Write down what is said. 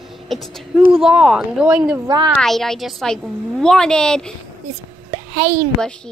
It's too long. During the ride, I just like wanted this pain machine.